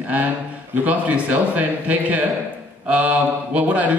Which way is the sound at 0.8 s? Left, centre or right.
Centre.